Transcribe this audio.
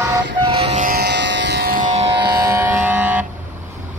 (no speech)